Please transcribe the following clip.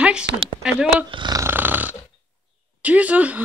Heksen, at det var tysset.